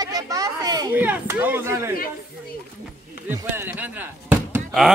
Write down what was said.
Que pase. Vamos, dale. Sí, puede, Alejandra.